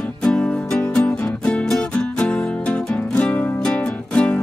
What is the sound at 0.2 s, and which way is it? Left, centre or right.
Music, left.